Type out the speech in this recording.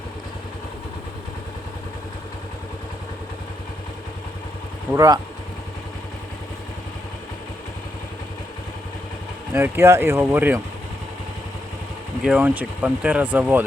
Ура! Як я і говорив, Геончик Пантера заводить.